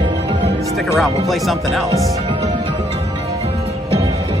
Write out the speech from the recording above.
Stick around, we'll play something else.